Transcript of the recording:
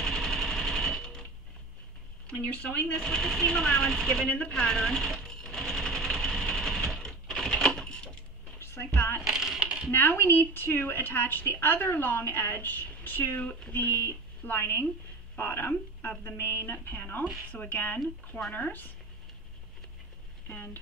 And you're sewing this with the seam allowance given in the pattern, just like that. Now we need to attach the other long edge to the lining bottom of the main panel. So again, corners and